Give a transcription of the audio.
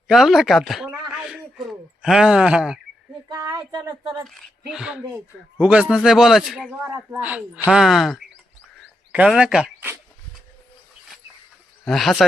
कळलं का आता? पुन्हा हाय लेकरू. हा हा. ते काय चलत चलत फेकून द्यायचं. उगाच नसतंय बोलायचं. तुझ्या जोरातलं आहे. हा, कळलं का? हसाय.